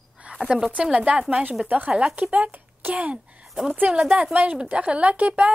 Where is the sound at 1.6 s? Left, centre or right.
Right.